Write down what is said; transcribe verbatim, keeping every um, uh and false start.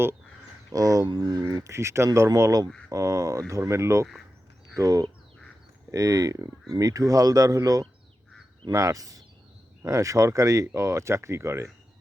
খ্রিস্টান ধর্ম ধর্মের লোক। তো এই মিঠু হালদার হলো নার্স, হ্যাঁ, সরকারি চাকরি করে।